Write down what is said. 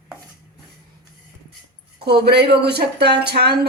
खोबरंही बघू शकता छान.